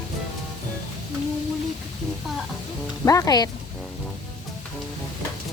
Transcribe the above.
Namumulikat yung paa ko. Bakit?